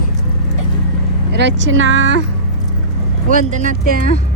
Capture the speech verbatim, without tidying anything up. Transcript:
रचना, वंदना त्या.